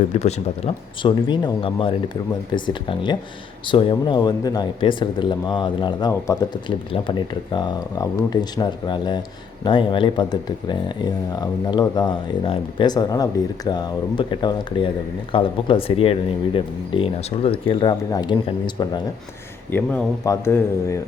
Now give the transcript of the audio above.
எப்படி போச்சுன்னு பார்த்துக்கலாம். ஸோ நிவீன் அவங்க அம்மா ரெண்டு பேரும் வந்து பேசிகிட்டு இருக்காங்க இல்லையா? ஸோ யமுனா வந்து நான் பேசுகிறது இல்லைம்மா, அதனால தான் அவள் பதட்டத்தில் இப்படிலாம் பண்ணிகிட்ருக்கா, அவளும் டென்ஷனாக இருக்கிறாள், நான் என் வேலையை பார்த்துட்ருக்குறேன், அவள் நல்லவ தான், நான் இப்படி பேசாதனால அப்படி இருக்கிறா, அவள் ரொம்ப கெட்டவெல்லாம் கிடையாது அப்படின்னு, காலப்போக்கில் அது சரியாயிடும் நீ வீடு அப்படின்னு, நான் சொல்கிறது கேளுடா அப்படின்னு அகைன் கன்வின்ஸ் பண்ணுறாங்க. யமுனாவும் பார்த்து.